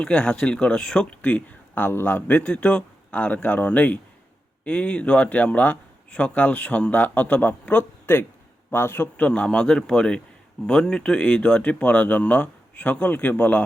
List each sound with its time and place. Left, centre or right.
0.0 s speech: centre
8.7 s a man's voice: left
9.1 s speech: left